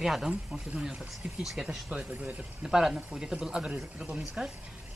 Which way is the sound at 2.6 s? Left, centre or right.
Centre.